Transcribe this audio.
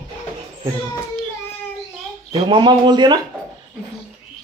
देखो देखो, मम्मा बोल दिया ना।